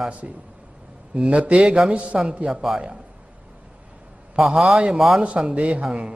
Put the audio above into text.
නතේ ගමිස්සanti අපායං. පහාය මානුසං දේහං.